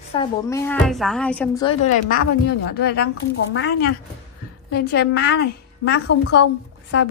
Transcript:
Size 42 giá 250. Đôi này mã bao nhiêu nhỉ? Đôi này đang không có mã nha. Lên cho em mã này, mã 00, size.